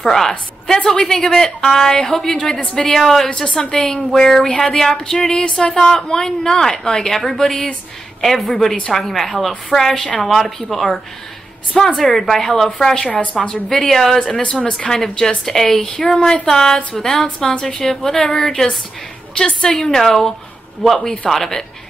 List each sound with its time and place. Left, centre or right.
0.0 s a woman's voice: centre
3.4 s a woman's voice: left
3.7 s a woman's voice: centre
13.0 s a woman's voice: left
13.7 s a woman's voice: centre
19.3 s a woman's voice: centre